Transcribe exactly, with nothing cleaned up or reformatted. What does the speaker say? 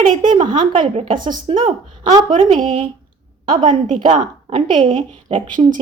ఎక్కడైతే మహాంకాళి ప్రకాశిస్తుందో ఆ పురమే అవంతిక, అంటే రక్షించే.